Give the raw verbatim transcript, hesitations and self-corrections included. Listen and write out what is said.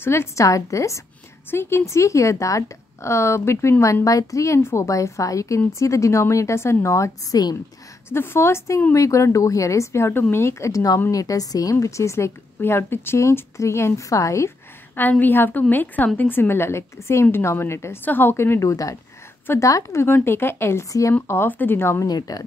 So let's start this. So you can see here that uh, between one by three and four by five, you can see the denominators are not same. So the first thing we're gonna do here is we have to make a denominator same, which is like we have to change three and five, and we have to make something similar, like same denominator. So how can we do that? For that, we're gonna take a L C M of the denominator.